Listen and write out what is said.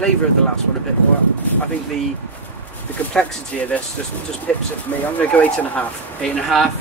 Flavour of the last one a bit more. I think the complexity of this just pips it for me. I'm going to go 8.5. 8.5.